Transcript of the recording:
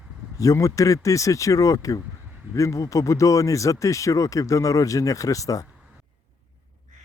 Йому 3000 років. Він був побудований за 1000 років до народження Христа.